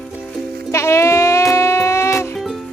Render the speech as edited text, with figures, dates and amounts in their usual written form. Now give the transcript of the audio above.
จะเอ